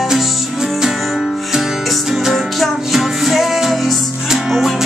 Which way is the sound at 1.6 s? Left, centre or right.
Centre.